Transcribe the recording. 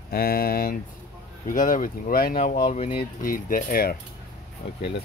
And we got everything. Right now, all we need is the air. Okay, let's.